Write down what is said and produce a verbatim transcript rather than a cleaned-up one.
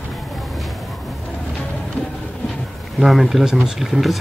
Nuevamente le hacemos clic en reset.